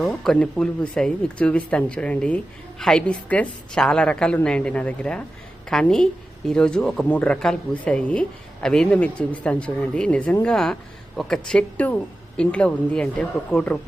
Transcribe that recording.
కొన్ని పూలు పూసాయి, మీకు చూపిస్తాను చూడండి. హైబిస్కస్ చాలా రకాలు ఉన్నాయండి నా దగ్గర, కానీ ఈరోజు ఒక 3 రకాలు పూసాయి. అవేందో మీకు చూపిస్తాను చూడండి. నిజంగా ఒక చెట్టు ఇంట్లో ఉంది అంటే 1 కోటి రూపాయలు.